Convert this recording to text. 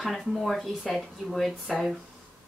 Kind of more of you said you would, so.